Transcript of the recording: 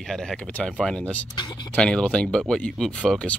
You had a heck of a time finding this tiny little thing, but what you ooh, focus.